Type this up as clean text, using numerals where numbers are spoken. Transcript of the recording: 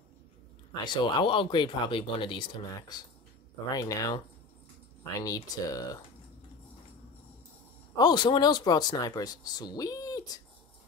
Alright, so I'll upgrade probably one of these to max. But right now, I need to... Oh, someone else brought snipers. Sweet!